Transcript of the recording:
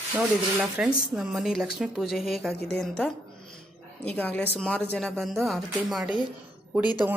ನೋಡಿದ್ರಲ್ಲ ಫ್ರೆಂಡ್ಸ್, ನಮ್ಮ ಮನೆ ಲಕ್ಷ್ಮೀ ಪೂಜೆ ಹೇಗಾಗಿದೆ ಅಂತ. ಈಗಾಗಲೇ ಸುಮಾರು ಜನ ಬಂದು ಆರತಿ ಮಾಡಿ ಉಡಿ ತೊಗೊಂಡು.